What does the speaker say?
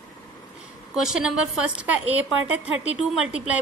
Question number first का ए part है 32 multiply.